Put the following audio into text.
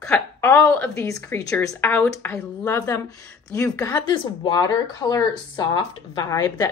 Cut all of these creatures out. I love them. You've got this watercolor soft vibe that